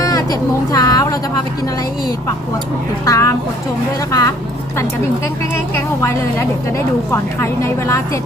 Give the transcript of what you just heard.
7 โมงเช้าเราจะพาไปกินอะไรอีกฝากกดติดตามกดชมด้วยนะคะ สั่นกระดิ่งแก้งแก้งแก้งแก้งเอาไว้เลยแล้วเดี๋ยวจะได้ดูก่อนใครในเวลา7